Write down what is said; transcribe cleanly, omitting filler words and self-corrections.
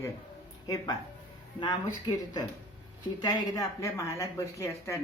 हे पहा, नामच कीर्तन. सीता एकदा आपल्या महालात बसली असताना.